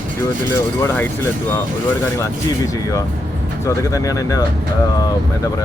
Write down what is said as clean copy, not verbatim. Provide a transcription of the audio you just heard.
ജീവിതത്തിൽ ഒരുപാട് ഹൈറ്റ്സിലെത്തുക, ഒരുപാട് കാര്യങ്ങൾ അച്ചീവ് ചെയ്യുക. സോ അതൊക്കെ തന്നെയാണ് എന്റെ എന്താ പറയുക.